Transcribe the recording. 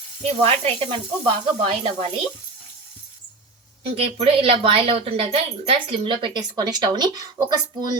ఈ వాటర్ అయితే మనకు బాగా బాయిల్ అవ్వాలి. ఇంకా ఇప్పుడు ఇలా బాయిల్ అవుతుండగా ఇంకా స్లిమ్లో పెట్టేసుకొని స్టవ్ని ఒక స్పూన్.